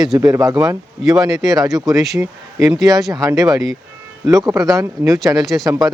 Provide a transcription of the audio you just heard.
जुबेर बागवान, युवा नेते राजू कुरेशी, इम्तियाज हांडेवाडी, लोकप्रधान न्यूज चॅनलचे संपादक.